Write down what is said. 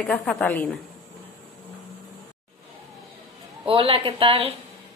Gas Catalina. Hola, ¿qué tal?